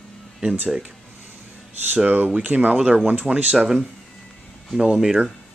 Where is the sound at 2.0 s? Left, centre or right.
Right.